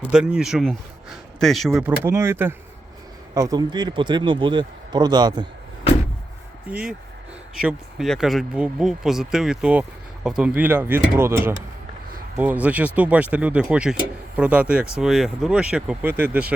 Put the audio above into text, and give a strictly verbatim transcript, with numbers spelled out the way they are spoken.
В дальнішому те, що ви пропонуєте, автомобіль потрібно буде продати. І щоб, як кажуть, був, був позитив від того автомобіля від продажу. Бо зачасту, бачите, люди хочуть продати як своє дорожче, купити дешевше.